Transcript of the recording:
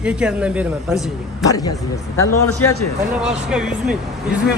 2,5dan beraman bir joyga. Barakasini bersin. Tanlab olishgachi? Tanlab olishga 100 ming. 100 ming.